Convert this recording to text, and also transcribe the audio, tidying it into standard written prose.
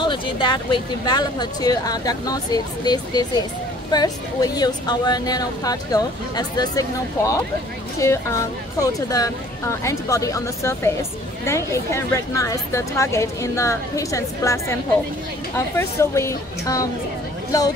That we developed to diagnose this disease. First, we use our nanoparticle as the signal probe to coat the antibody on the surface. Then it can recognize the target in the patient's blood sample. First, we load